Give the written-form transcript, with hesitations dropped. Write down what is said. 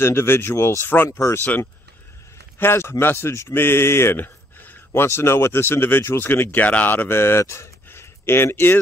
Individual's front person has messaged me and wants to know what this individual's going to get out of it. And is